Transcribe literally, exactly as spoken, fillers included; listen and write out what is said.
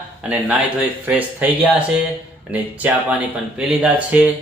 અને નાહી ધોઈ ફ્રેશ થઈ ગયા છે અને ચા પાણી પણ પી લીધા છે.